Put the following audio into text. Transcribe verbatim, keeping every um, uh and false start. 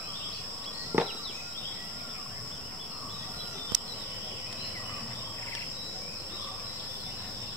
(no speech)